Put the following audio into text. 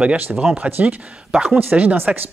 Bagage, c'est vraiment pratique. Par contre, il s'agit d'un sac.